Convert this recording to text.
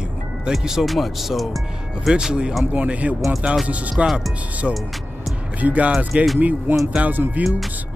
Thank you so much. So eventually I'm going to hit 1,000 subscribers. So if you guys gave me 1,000 views,